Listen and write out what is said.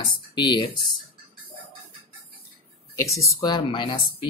P x, x square minus P.